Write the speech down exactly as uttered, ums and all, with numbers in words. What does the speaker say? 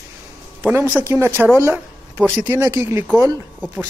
Ponemos aquí una charola por si tiene aquí glicol o por